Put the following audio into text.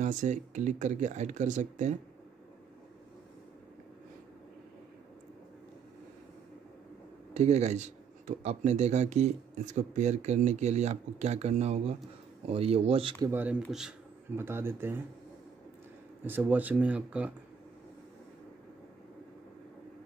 यहाँ से क्लिक करके ऐड कर सकते हैं। ठीक है गाइज, तो आपने देखा कि इसको पेयर करने के लिए आपको क्या करना होगा। और ये वॉच के बारे में कुछ बता देते हैं। जैसे वॉच में आपका।